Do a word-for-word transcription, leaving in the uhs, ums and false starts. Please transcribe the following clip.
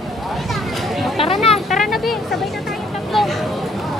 Tara na, tara na, Be. Sabay na tayo tatlo.